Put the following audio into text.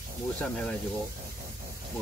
무쌈 해가지고.